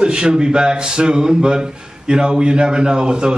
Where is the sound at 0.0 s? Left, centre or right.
Right.